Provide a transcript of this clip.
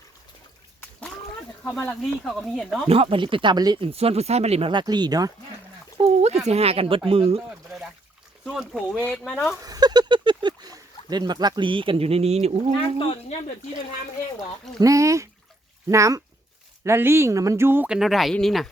เขามาลักลี่เขาก็มีเห็นเนาะ เนาะ บัดนี้ไปตามบัดนี้ ส่วนผู้ชายมาเล่นหมากลักลี่เนาะ โอ้ย ก็สิหากันเบิดมื้อ ส่วนโผเวทมาเนาะ เล่นหมากลักลี่กันอยู่ในนี้นี่ อู้ น้ำตอนยามเดือน 4 เดือน 5 มันแห้งบ่ แน่ น้ำละลิงน่ะมันอยู่กันอะไรนี่น่ะ